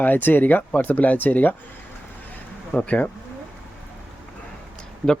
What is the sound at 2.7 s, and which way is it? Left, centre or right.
Speech, left.